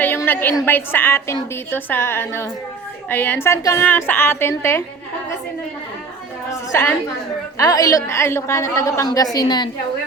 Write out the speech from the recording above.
Yung nag-invite sa atin dito sa ano. Ayan, saan ka nga sa atin, te? Pangasinan ako. Saan? Ah, Ilocana, taga Pangasinan.